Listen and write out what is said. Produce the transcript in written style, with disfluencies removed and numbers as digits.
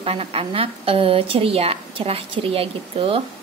Anak-anak ceria, cerah ceria gitu.